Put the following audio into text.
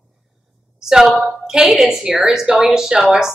So Kaidence here is going to show us